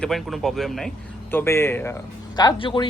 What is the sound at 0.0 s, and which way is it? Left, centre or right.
A man's voice, centre.